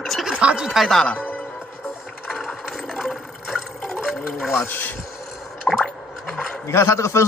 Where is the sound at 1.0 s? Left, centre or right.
Left.